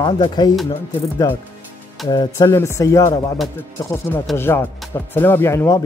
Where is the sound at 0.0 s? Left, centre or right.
Centre.